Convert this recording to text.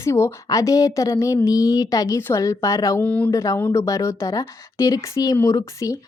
ಅದೇ ಥರನೇ ನೀಟಾಗಿ ಸ್ವಲ್ಪ ರೌಂಡ್ ರೌಂಡ್ ಬರೋ ಥರ ತಿರುಗಿಸಿ ಮುರುಗಿಸಿ.